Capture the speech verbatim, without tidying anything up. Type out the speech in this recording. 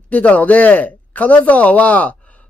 出たので、金沢は